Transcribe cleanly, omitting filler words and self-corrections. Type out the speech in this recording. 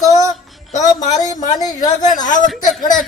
તો મારી માની જગન આ વખતે કડે.